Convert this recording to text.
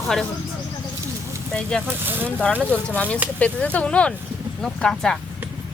ঘরে হচ্ছে। তাই যে এখন উনুন ধরানো চলছে। মামি আজকে পেতেছে তো উনুন, কাঁচা।